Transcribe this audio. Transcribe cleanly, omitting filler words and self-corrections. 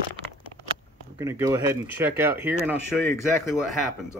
We're gonna go ahead and check out here and I'll show you exactly what happens.